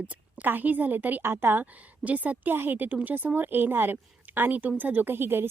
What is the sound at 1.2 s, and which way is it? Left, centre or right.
Speech, right.